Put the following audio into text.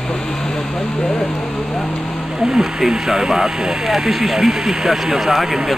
Um den Salvator. Das ist wichtig, dass wir sagen, wir